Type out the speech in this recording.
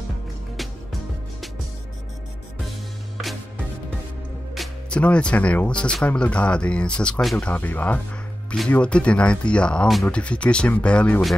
ကျွန်တော်ရဲ့ channel ကို subscribe မလုပ်ထားရသေးရင် subscribe လုပ်ထားပေးပါ။ဗီဒီယိုအသစ်တင်တိုင်းသိရအောင် notification bell လေးကိုလည်း